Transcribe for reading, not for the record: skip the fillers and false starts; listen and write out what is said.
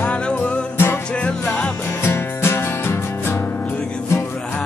Hollywood hotel lobby, looking for a